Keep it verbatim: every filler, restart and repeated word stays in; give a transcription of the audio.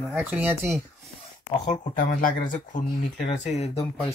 Actually यहाँ चाहिँ भर्खर खुट्टामा लागेर चाहिँ खुन निक्लेर चाहिँ एकदम।